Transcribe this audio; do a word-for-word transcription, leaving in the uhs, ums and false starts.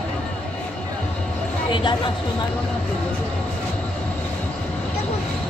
କେଦାରନାଥ ସୁନାର।